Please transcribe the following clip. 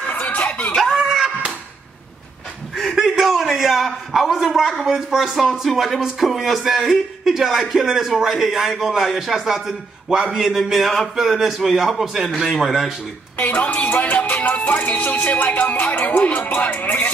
He doing it, y'all. I wasn't rocking with his first song too much. It was cool, you know what I'm saying? He just like killing this one right here. I ain't gonna lie, y'all. Shouts out to YBN the man. I'm feeling this one, y'all. I hope I'm saying the name right, actually. Hey, don't be run up and I'm sparking, shoot shit like I'm hard and roll a blunt.